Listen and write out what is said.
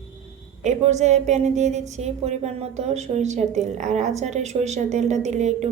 এই পর্যায়ে প্যানে দিয়ে দিচ্ছি পরিমাণ মতো সরিষার তেল। আর আচারে সরিষার তেলটা দিলে একটু